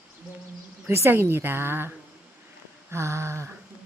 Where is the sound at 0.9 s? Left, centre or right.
Right.